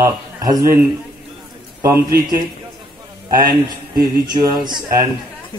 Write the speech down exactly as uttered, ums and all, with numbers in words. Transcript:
Has been completed and the rituals and.